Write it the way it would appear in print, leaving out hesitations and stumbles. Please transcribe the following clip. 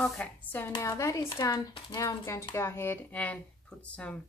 Okay, so now that is done. Now I'm going to go ahead and put some